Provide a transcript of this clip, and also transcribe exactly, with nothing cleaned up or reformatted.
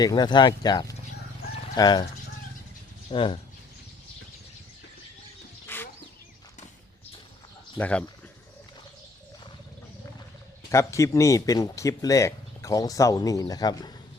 ขหน้าทางจาก อ่า อ่า นะครับ ครับคลิปนี้เป็นคลิปแรกของเสาร์นี้นะครับ